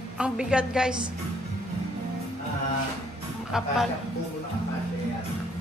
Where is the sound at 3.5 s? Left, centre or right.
Centre.